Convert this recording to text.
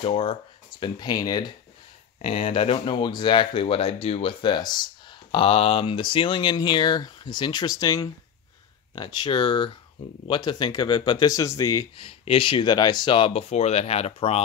Door. It's been painted, and I don't know exactly what I'd do with this. The ceiling in here is interesting. Not sure what to think of it, but this is the issue that I saw before that had a problem.